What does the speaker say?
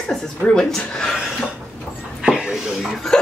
This is ruined. Can't wait to leave.